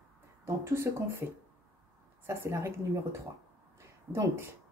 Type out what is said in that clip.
Dans tout ce qu'on fait. Ça, c'est la règle numéro 3. Donc,